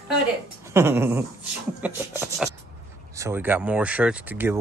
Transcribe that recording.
Cut it. So we got more shirts to give